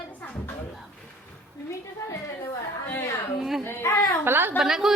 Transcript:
ဘလောက်ဘယ်နှခု။